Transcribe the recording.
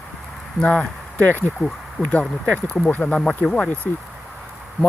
На техніку, ударну техніку можна на маківарі цій.